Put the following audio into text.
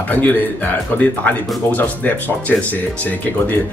等於你嗰啲打獵嗰啲高手 snap shot，即係射擊嗰啲。